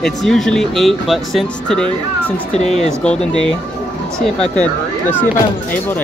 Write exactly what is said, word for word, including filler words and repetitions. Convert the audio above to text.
It's usually eight, but since today, since today is Golden Day, let's see if I could, let's see if I'm able to.